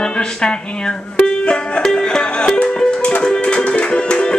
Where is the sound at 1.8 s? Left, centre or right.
Centre.